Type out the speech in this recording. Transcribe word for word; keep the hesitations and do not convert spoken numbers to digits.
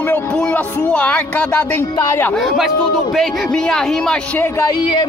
Meu punho a sua arcada dentária. Mas tudo bem, minha rima chega e é